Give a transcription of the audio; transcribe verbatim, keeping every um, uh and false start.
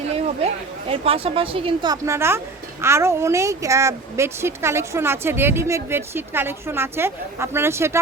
দিলেই হবে। এর পাশাপাশি কিন্তু আপনারা আরও অনেক বেডশিট কালেকশন আছে, readymade bedsheet collection আছে, আপনারা সেটা।